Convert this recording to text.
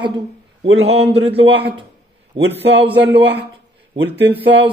وال100 لوحده، وال1000 لوحده، وال10,000.